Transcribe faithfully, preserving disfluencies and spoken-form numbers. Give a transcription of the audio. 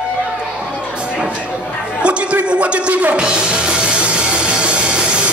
One, two, three, four, one, two, three, four.